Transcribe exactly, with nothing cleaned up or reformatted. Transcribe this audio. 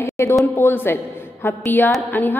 हे दोन पोल्स आहेत, हा पी आर आणि हा.